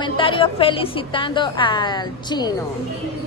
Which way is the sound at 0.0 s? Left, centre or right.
Centre.